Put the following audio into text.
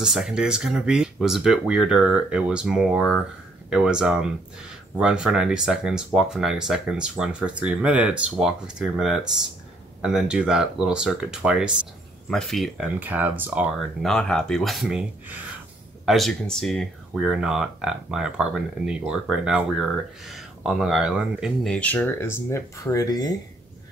The second day is gonna be, it was a bit weirder. It was run for 90 seconds, walk for 90 seconds, run for 3 minutes, walk for 3 minutes, and then do that little circuit twice. My feet and calves are not happy with me. As you can see, we are not at my apartment in New York right now. We are on Long Island in nature. Isn't it pretty?